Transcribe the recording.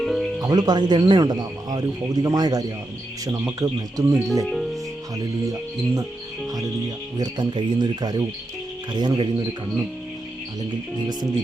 അവൾ പറഞ്ഞത് എണ്ണയുണ്ടെന്നാണ്, ആ ഒരു ഭൗതികമായ കാര്യമാണ്. പക്ഷെ നമുക്ക് മറ്റൊന്നും ഇല്ലേ? ഹല്ലേലൂയ. ഇന്ന് ഹല്ലേലൂയ ഉയർത്താൻ കഴിയുന്നൊരു കരവും കരയാൻ കഴിയുന്നൊരു കണ്ണും അല്ലെങ്കിൽ ദൈവസന്നിധി.